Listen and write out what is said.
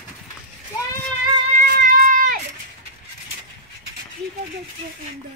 Dad!